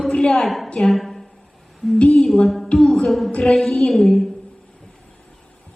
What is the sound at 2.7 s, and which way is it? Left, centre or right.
Humming, centre.